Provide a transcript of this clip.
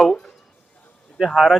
इथे हारा.